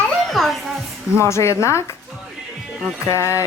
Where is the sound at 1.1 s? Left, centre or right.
Left.